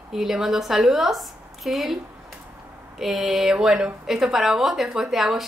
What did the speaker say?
Y le mando saludos, Gil. Bueno, esto es para vos, después te hago